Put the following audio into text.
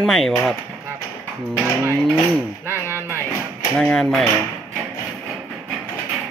ใหม่บ่ครับ ครับ หน้างานใหม่ครับ หน้างานใหม่